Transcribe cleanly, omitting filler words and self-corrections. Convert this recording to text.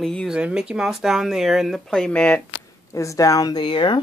Using Mickey Mouse down there, and the playmat is down there.